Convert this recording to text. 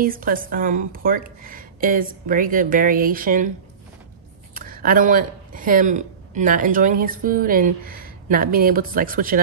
Plus pork is very good variation. I don't want him not enjoying his food and not being able to like switch it